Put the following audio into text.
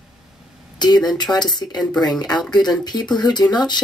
Do you then try to seek and bring out good in people who do not